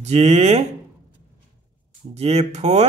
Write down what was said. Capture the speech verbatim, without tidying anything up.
J, J for.